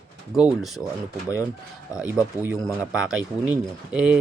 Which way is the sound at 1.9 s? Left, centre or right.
Centre.